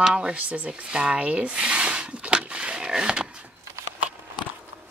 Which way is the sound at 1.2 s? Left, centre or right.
Right.